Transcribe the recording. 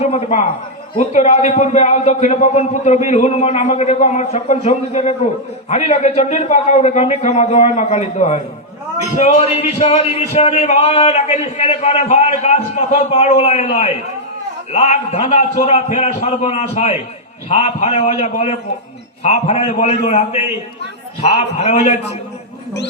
মা উত্তর আদি পূর্বে আল দক্ষিণে পবন পুত্র বীর হনুমান, আমাকে রেখো, আমার সকল সঙ্গীকে রেখো। হারি লাগে চণ্ডীর পাকাও রেখো, আমি ক্ষমা দোহাই মা কালী দোহাই। বিষহরি বিষহরি বিষহরি ভার ডাকে নিষ্কারে করে ভার, গাছ পাথর পাহাড় ওলায় লয়, লাখ ধাঁধা চোরা ফেরা সর্বনাশ হয়। সাপ হারে অজা বলে, সাপ হারে বলে জোর হাতে, সাপ হারে অজা।